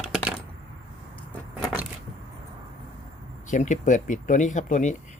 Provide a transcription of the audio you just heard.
เข็มที่เปิดปิดตัวนี้ครับตัวนี้